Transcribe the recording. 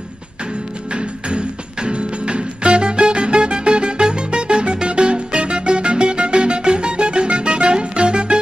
(no speech)